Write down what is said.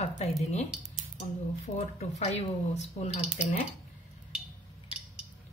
ಹಾಕ್ತಾ ಇದ್ದೀನಿ. ಒಂದು 4 to 5 spoon ಹಾಕ್ತೇನೆ.